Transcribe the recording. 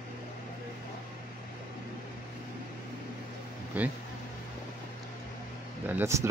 Okay. Then let's